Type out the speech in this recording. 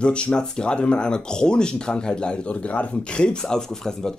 Wird Schmerz, gerade wenn man an einer chronischen Krankheit leidet oder gerade vom Krebs aufgefressen wird,